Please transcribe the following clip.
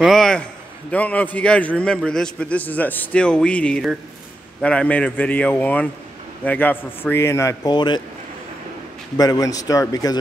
Well, I don't know if you guys remember this, but this is that Stihl weed eater that I made a video on that I got for free, and I pulled it, but it wouldn't start because